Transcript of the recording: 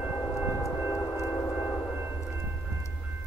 (no speech)